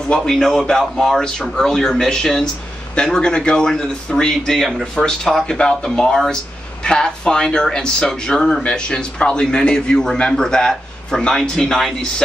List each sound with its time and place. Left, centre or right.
0.2 s speech: centre
6.8 s a man's voice: centre